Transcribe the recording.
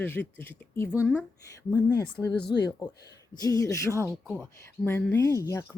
Жити життя. І вона мене славізує, їй жалко мене як.